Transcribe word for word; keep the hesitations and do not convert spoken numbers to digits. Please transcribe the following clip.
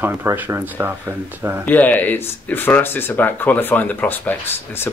Time pressure and stuff, and uh... Yeah, it's for us. It's about qualifying the prospects. It's